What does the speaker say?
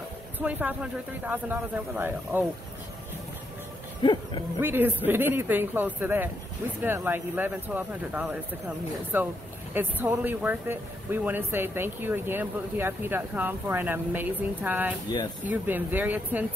$2,500, $3,000, and we're like, oh, we didn't spend anything close to that. We spent like $1,100, $1,200 to come here. So it's totally worth it. We want to say thank you again, BookVIP.com, for an amazing time. Yes. You've been very